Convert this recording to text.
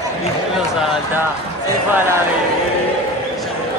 Y lo salta, se fue a la B.